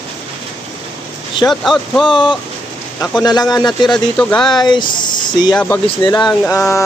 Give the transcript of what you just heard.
Shout out po! Ako na lang ang natira dito, guys. Si Yabagis nilang.